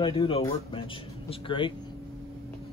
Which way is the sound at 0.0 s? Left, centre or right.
Centre.